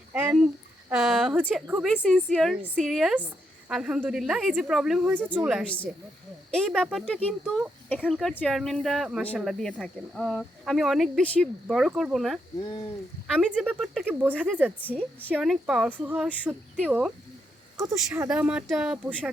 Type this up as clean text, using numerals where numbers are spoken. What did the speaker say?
And হচ্ছে খুবই sincere, serious. আলহামদুলিল্লাহ, এই যে প্রবলেম হয়েছে চলে আসছে, এই ব্যাপারটা কিন্তু এখানকার চেয়ারম্যানরা মাশাল্লাহ দিয়ে থাকেন। আমি অনেক বেশি বড় করব না। আমি যে ব্যাপারটাকে বোঝাতে চাচ্ছি, সে অনেক পাওয়ারফুল হওয়া সত্ত্বেও কত সাদামাটা পোশাক।